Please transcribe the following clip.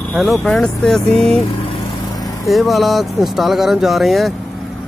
ہیلو فرینڈز، تے اسیں ایہہ والا انسٹال کرن جا رہے ہاں۔